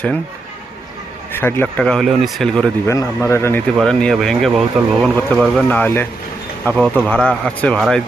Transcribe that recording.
60 লাখ টাকা হলে উনি সেল করে দিবেন। আপনারা এটা নিতে পারেন, নিয়ে ভেঙে বহুতল ভবন করতে পারবেন, না হলে আপাতত ভাড়া আছে, ভাড়ায়।